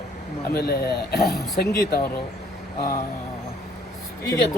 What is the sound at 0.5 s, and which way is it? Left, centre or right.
Speech, left.